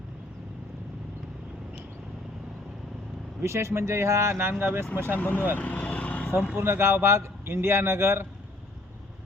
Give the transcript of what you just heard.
विशेष म्हणजे ह्या नांदगाव स्मशानभूमीवर संपूर्ण गावभाग, इंडिया नगर.